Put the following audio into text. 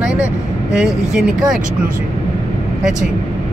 Να είναι γενικά exclusive. Έτσι.